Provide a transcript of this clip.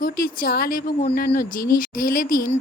ঘটি চাল এবং অন্যান্য জিনিস ঢেলে দিন।